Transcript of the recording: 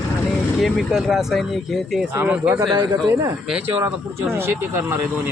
आणि केमिकल, रासायनिक हे ते सगळं हा, मग तेच आहे धोकादायकच आहे ना. ह्याच्यावर आता पुढच्या वर्षी शेती करणार आहे दोन.